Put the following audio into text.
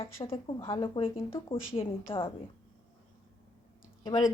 একসাথে খুব ভালো করে কিন্তু কষিয়ে নিতে হবে। এবারে।